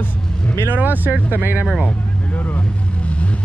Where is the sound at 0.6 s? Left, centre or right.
Right.